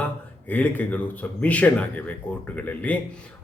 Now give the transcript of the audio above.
ಹೇಳಿಕೆಗಳು ಸಬ್ಮಿಷನ್ ಆಗಿವೆ ಕೋರ್ಟ್ಗಳಲ್ಲಿ.